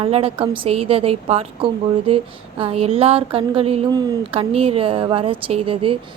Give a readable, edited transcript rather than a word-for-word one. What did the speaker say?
நல்லடக்கம் செய்ததை பார்க்கும் பொழுது எல்லார் கண்களிலும் கண்ணீர் வரச் செய்தது.